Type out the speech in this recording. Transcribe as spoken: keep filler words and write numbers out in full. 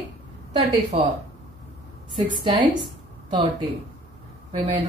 thirty-four. six times thirty. Remainder.